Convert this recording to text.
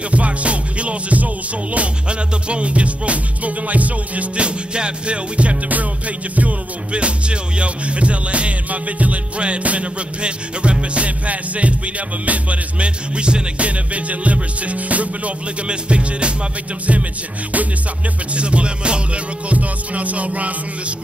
Foxhole, he lost his soul so long, another bone gets rolled. Smoking like soldiers still. Cat pill, we kept it real and paid your funeral bill. Chill, yo, until the end, my vigilant brethren to repent and represent past sins we never meant, but it's meant. We sin again, avenging lyricists, ripping off ligaments. Picture this, my victim's imaging. Witness omnipotence, Subliminal lyrical thoughts when I talk rhymes from the